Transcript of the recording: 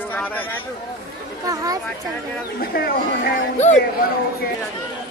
कहाँ से चल रहा है? मैं उन्हें उनके बड़ों के।